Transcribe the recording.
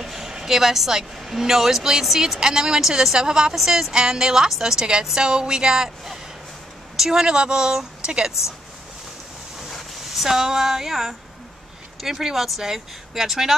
Gave us like nosebleed seats, and then we went to the StubHub offices and they lost those tickets. So we got 200 level tickets. So yeah, doing pretty well today. We got a $20